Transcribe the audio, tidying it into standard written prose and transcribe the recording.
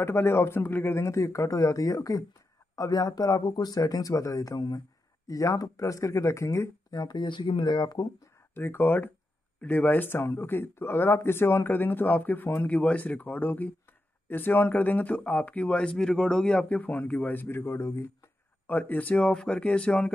Cut वाले option पर click कर देंगे तो ये कट हो जाती है। ओके, अब यहाँ पर आपको कुछ सेटिंग्स बता देता हूँ मैं। यहाँ पर प्रेस करके रखेंगे तो यहाँ पर जैसे कि मिलेगा आपको record device sound. Okay, तो अगर आप इसे ऑन कर देंगे तो आपके फ़ोन की वॉइस रिकॉर्ड होगी। इसे ऑन कर देंगे तो आपकी वॉइस भी रिकॉर्ड होगी, आपके फ़ोन की वॉइस भी रिकॉर्ड होगी। और इसे ऑफ करके इसे ऑन।